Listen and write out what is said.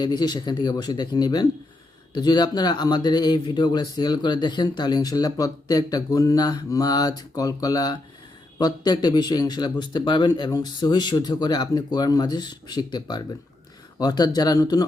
দিয়েছি, সেখান থেকে বসে দেখে নেবেন। তো যদি আপনারা আমাদের এই ভিডিওগুলো সিরিয়াল করে দেখেন তাহলে ইনশাল্লাহ প্রত্যেকটা গুন্না, মাদ, কলকলা প্রত্যেকটা বিষয় ইনশাল্লাহ বুঝতে পারবেন এবং সহি শুদ্ধ করে আপনি কোরআন মাজিদ শিখতে পারবেন। অর্থাৎ যারা নতুন